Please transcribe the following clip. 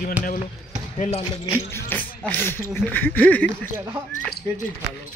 मैंने बोलो फिर लाल लग रही है। पेटी खा लो।